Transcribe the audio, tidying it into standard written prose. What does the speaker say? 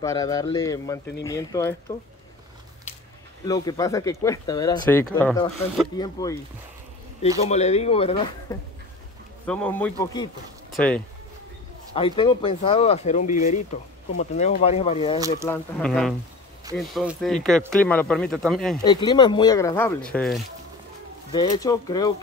Para darle mantenimiento a esto. Lo que pasa es que cuesta, ¿verdad? Sí, claro. Cuesta bastante tiempo y como le digo, ¿verdad? Somos muy poquitos. Sí. Ahí tengo pensado hacer un viverito, como tenemos varias variedades de plantas acá. Entonces, y que el clima lo permite también. El clima es muy agradable. Sí. De hecho, creo